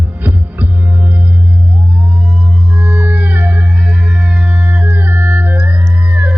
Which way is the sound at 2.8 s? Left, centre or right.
Right.